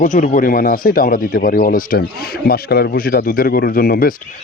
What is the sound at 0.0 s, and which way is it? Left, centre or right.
Speech, left.